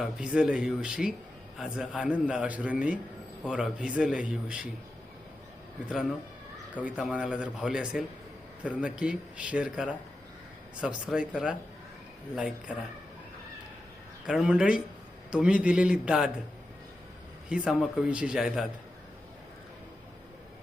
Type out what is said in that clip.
भिजल ही उशी, आज आनंद अश्रूंनी पोरा भिजल ही उशी. मित्रांनो, कविता मनाला जर भावली असेल तर नक्की शेअर करा, सबस्क्राईब करा, लाईक करा. कारण मंडळी, तुम्ही दिलेली दाद हीच आम्हा कवींची जायदाद.